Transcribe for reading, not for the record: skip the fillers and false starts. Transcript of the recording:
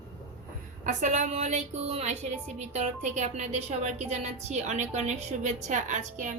আসসালামু আলাইকুম, আয়েশা রেসিপির তরফ থেকে আপনাদের সবাইকে জানাচ্ছি অনেক অনেক শুভেচ্ছা। আজকে আমি